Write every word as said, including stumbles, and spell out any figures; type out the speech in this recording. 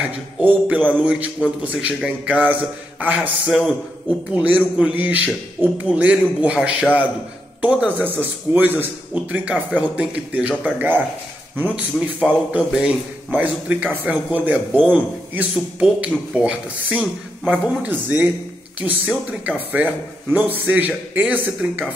Ou pela noite quando você chegar em casa, a ração, o puleiro com lixa, o puleiro emborrachado, todas essas coisas o trinca-ferro tem que ter. J H, muitos me falam também, mas o trinca-ferro quando é bom, isso pouco importa. Sim, mas vamos dizer que o seu trinca-ferro não seja esse trinca-ferro.